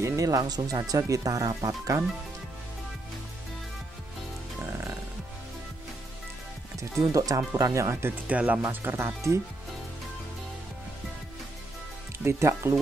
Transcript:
Ini langsung saja kita rapatkan. Nah, jadi untuk campuran yang ada di dalam masker tadi tidak keluar.